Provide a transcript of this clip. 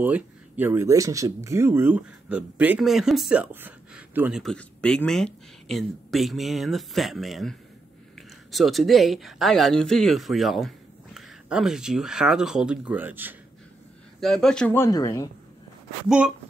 Boy, your relationship guru, the big man himself, the one who puts big man in big man and the fat man. So today, I got a new video for y'all. I'm gonna teach you how to hold a grudge. Now, I bet you're wondering, but